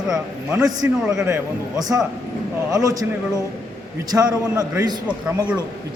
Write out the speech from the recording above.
ಮನಸ್ಸಿನೊಳಗಡೆ ಒಂದು ಹೊಸ ಆಲೋಚನೆಗಳು, ವಿಚಾರವನ್ನು ಗ್ರಹಿಸುವ ಕ್ರಮಗಳು.